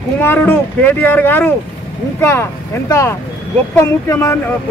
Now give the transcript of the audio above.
కుమారుడు కేటీఆర్ గారు ఇంకా ఎంత గొప్ప ముఖ్యమంత్రి.